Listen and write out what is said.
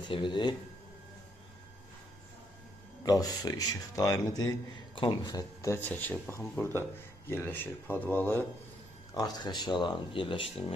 Evidir. Qaz, su, işıq daimidir. Kombi xətti çəkilir. Baxın, burada yerləşir podvalı. Artıq əşyalarını yerləşdirmək.